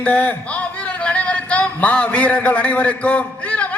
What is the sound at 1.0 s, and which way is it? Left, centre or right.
Music, centre.